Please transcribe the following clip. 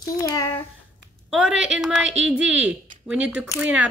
Here. Order in my ED. We need to clean up.